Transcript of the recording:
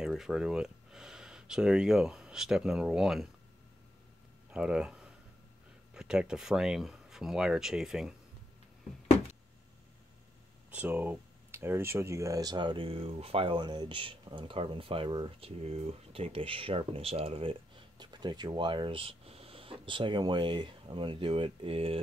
Refer to it. So there you go. Step number one, how to protect the frame from wire chafing. So I already showed you guys how to file an edge on carbon fiber to take the sharpness out of it to protect your wires. The second way I'm going to do it is